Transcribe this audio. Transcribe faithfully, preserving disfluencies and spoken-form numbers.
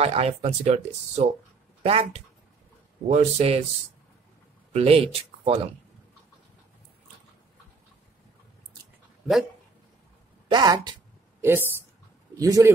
I have considered this. So packed versus plate column. Well, packed is usually